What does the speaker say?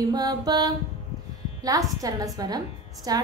Ma Pa. Last Charanaswaram start.